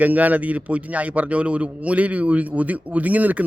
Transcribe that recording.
ഗംഗാനദിയിൽ പോയിട്ട് ഞാൻ ഈ പറഞ്ഞ പോലെ ഒരു മൂലയിൽ ഒതുങ്ങി നിൽക്കുന്ന.